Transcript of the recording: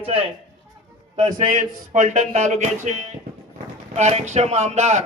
आहे. तसेच फलटण तालुक्याचे कार्यक्षम आमदार.